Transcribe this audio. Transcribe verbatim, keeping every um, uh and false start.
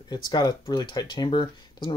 It's got a really tight chamber. Doesn't